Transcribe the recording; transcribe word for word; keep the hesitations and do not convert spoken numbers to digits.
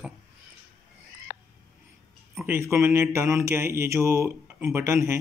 Okay, इसको मैंने turn on किया है। ये जो बटन है।